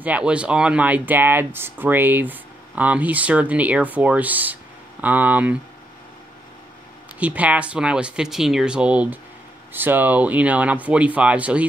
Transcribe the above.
That was on my dad's grave. He served in the Air Force. He passed when I was 15 years old. So, you know, and I'm 45, so